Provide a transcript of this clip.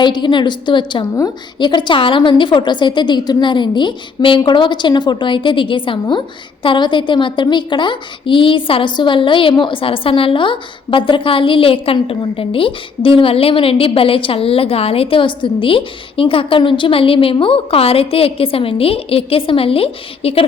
బయటికి నడుస్తూ వచ్చాము. ఇక్కడ చాలామంది ఫొటోస్ అయితే దిగుతున్నారండి. మేము కూడా ఒక చిన్న ఫోటో అయితే దిగేసాము. తర్వాత అయితే మాత్రం ఇక్కడ ఈ సరస్సు వల్ల ఏమో సరసనలో భద్రకాళి లేక్ అంటుంటండి. దీనివల్ల ఏమోనండి భలే చల్ల గాలి అయితే వస్తుంది. ఇంకా అక్కడ నుంచి మళ్ళీ మేము కార్ అయితే ఎక్కేసామండి. ఎక్కేసి మళ్ళీ ఇక్కడ.